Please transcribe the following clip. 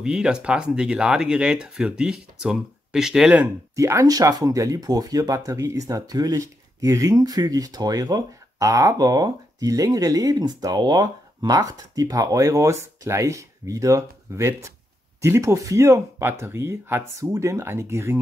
Sowie das passende Ladegerät für dich zum Bestellen. Die Anschaffung der LiPo 4 Batterie ist natürlich geringfügig teurer, aber die längere Lebensdauer macht die paar Euros gleich wieder wett. Die LiPo 4 Batterie hat zudem eine geringe